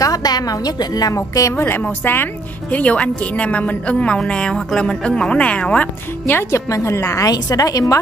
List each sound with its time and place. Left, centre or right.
0.0 s a woman's voice: left
1.1 s a woman's voice: left
1.5 s a woman's voice: left; by 5.9 s centre
6.5 s a woman's voice: left
7.2 s a woman's voice: left